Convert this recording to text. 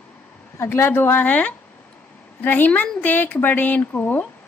अगला दोहा है, रहीमन देख बड़ेन को।